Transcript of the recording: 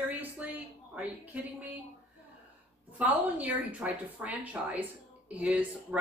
Seriously? Are you kidding me? The following year, he tried to franchise his